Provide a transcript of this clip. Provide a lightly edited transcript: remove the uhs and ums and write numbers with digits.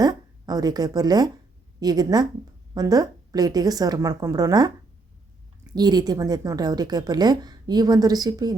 ಅವರೆಕಾಯಿ ಪಲ್ಯ. ಈಗ ಇದನ್ನ ಒಂದು ಪ್ಲೇಟಿಗೆ ಸರ್ವ್ ಮಾಡ್ಕೊಂಬಿಡೋಣ. ಈ ರೀತಿ ಬಂದೈತೆ ನೋಡಿರಿ ಅವರೆಕಾಯಿ ಪಲ್ಯ. ಈ ಒಂದು ರೆಸಿಪಿ.